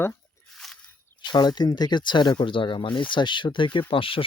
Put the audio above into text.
3.5 থেকে 4 একর জায়গা, মানে 400 থেকে 500।